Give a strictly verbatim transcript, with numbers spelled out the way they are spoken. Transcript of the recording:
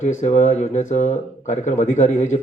सेवा योजनेचं कार्यक्रम अधिकारी हे जे.